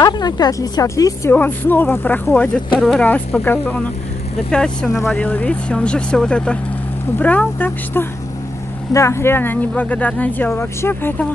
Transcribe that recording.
Опять летят листья, он снова проходит второй раз по газону. Опять все навалило, видите, он же все вот это убрал, так что, да, реально неблагодарное дело вообще, поэтому.